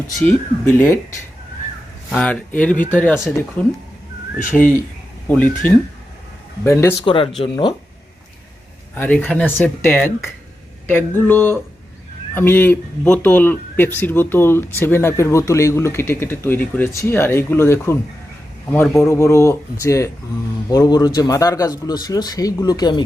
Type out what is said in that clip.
Blade, আর এর ভিতরে আছে দেখুন সেই পলিথিন ব্যান্ডেজ করার জন্য। আর এখানে আছে ট্যাগ। ট্যাগগুলো আমি বোতল, পেপসির বোতল, সেভেন আপের বোতল, এইগুলো কেটে কেটে তৈরি করেছি। আর এইগুলো দেখুন আমার বড় বড় যে মাদার গাছগুলো ছিল সেইগুলোকে আমি।